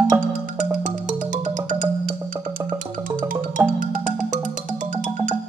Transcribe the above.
(no speech)